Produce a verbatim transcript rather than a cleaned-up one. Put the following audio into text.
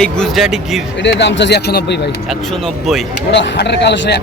এই গুজরাটি গির। এটার দাম চাচ্ছি একশো নব্বই ভাই। একশো নব্বই। ওটা হাটের কালেকশন।